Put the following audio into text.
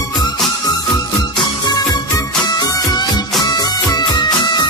(no speech)